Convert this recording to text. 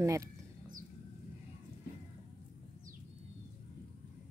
Net.